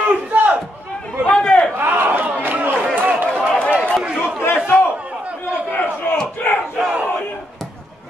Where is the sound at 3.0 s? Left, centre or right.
Right.